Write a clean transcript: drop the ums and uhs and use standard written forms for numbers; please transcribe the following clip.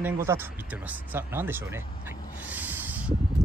年後だと言っております。さあ、何でしょうね。はい。